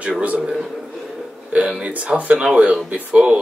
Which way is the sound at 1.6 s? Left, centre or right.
Right.